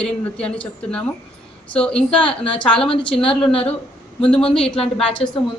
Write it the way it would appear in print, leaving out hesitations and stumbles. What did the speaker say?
నృత్యాన్ని చెప్తున్నాము. సో ఇంకా చాలామంది చిన్నారులు ఉన్నారు. ముందు ముందు ఇట్లాంటి బ్యాచెస్తో ముందు.